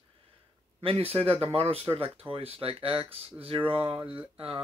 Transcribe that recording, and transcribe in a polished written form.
Many say that the models look like toys, like X, Zero,